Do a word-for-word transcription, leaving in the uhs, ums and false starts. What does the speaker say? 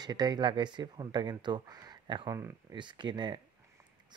সেটাই লাগাইছি। ফোনটা কিন্তু এখন স্ক্রিনে।